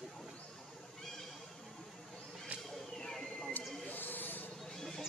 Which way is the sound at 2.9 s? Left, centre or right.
Centre.